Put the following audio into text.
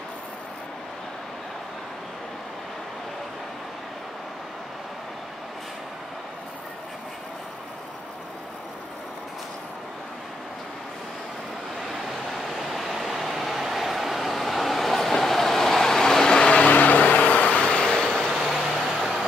(no speech)